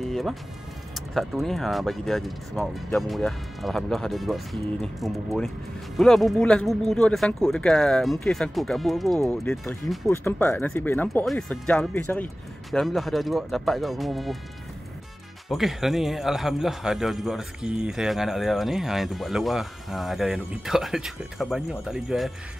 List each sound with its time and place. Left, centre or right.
0.0 s a man's voice: centre
15.4 s a man's voice: centre